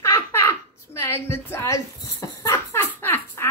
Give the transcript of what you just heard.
It's magnetized.